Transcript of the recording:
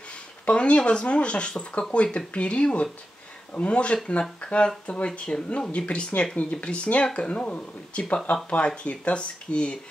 Вполне возможно, что в какой-то период может накатывать, ну, депресняк, не депресняк, ну, типа апатии, тоски.